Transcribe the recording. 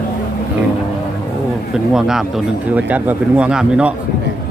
โอ้เป็นงัวงามตัวหนึ่งถือว่าจัดว่าเป็นงัวงามนี่เนาะ